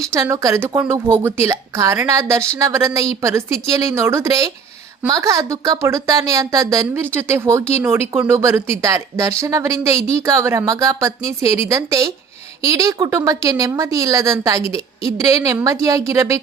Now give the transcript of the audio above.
ಅನ್ನು ಕರೆದುಕೊಂಡು ಹೋಗುತ್ತಿಲ್ಲ. ಕಾರಣ, ದರ್ಶನ್ ಅವರನ್ನ ಈ ಪರಿಸ್ಥಿತಿಯಲ್ಲಿ ನೋಡಿದ್ರೆ ಮಗ ದುಃಖ ಪಡುತ್ತಾನೆ ಅಂತ ಧನ್ವೀರ್ ಜೊತೆ ಹೋಗಿ ನೋಡಿಕೊಂಡು ಬರುತ್ತಿದ್ದಾರೆ. ದರ್ಶನ್ ಅವರಿಂದ ಇದೀಗ ಅವರ ಮಗ, ಪತ್ನಿ ಸೇರಿದಂತೆ ಇಡೀ ಕುಟುಂಬಕ್ಕೆ ನೆಮ್ಮದಿ ಇಲ್ಲದಂತಾಗಿದೆ. ಇದ್ರೆ ನೆಮ್ಮದಿಯಾಗಿರಬೇಕು.